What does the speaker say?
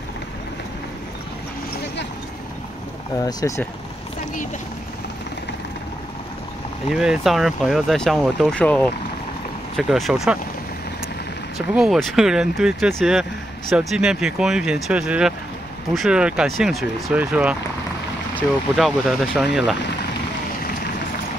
谢谢。 3个100。一位藏人朋友在向我兜售这个手串，只不过我这个人对这些小纪念品、工艺品确实不是感兴趣，所以说就不照顾他的生意了。